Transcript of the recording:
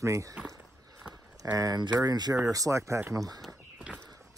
Me and Jerry and Sherry are slack packing them.